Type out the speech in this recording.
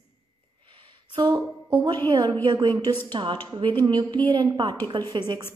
So over here we are going to start with nuclear and particle physics.